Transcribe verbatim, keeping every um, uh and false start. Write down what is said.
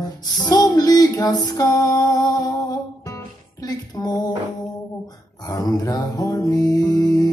Somliga skapligt må, andra har mer.